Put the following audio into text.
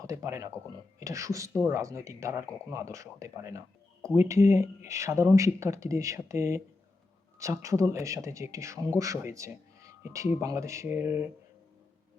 হতে পারে না কখনো। এটা সুস্থ রাজনৈতিক ধারার কখনো আদর্শ হতে পারে না। কুয়েটে সাধারণ শিক্ষার্থীদের সাথে ছাত্রদলের সাথে যে একটি সংঘর্ষ হয়েছে, এটি বাংলাদেশের।